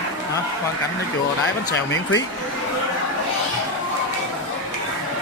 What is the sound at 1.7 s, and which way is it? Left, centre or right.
Speech, left.